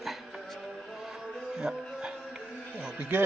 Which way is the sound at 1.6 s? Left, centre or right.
Centre.